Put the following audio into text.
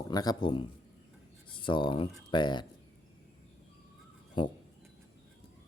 นะครับผม 2 8 6